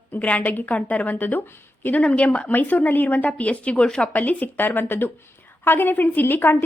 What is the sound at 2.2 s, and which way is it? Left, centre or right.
A woman's voice, left.